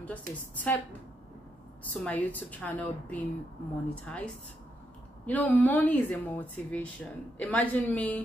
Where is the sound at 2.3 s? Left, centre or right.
Centre.